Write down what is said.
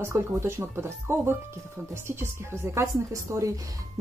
Поскольку будет очень много подростковых, каких-то фантастических, развлекательных историй.